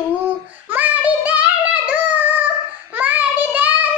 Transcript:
ಮಾಡಿದೇನದು ಮಾಡಿದೇನದು.